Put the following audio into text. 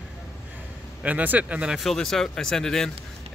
And that's it. And then I fill this out, I send it in.